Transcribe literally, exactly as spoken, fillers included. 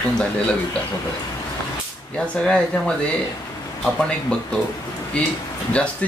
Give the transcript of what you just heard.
झालेला विकास वगैरे या सगळ्या ह्याच्यामध्ये आपण एक बघतो की जास्तीत.